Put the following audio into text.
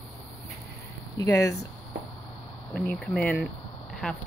You guys, when you come in, have